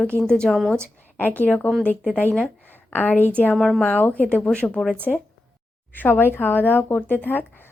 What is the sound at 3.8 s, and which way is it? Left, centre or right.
Speech, left.